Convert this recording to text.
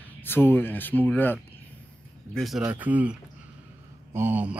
to it and smooth it out the best that I could.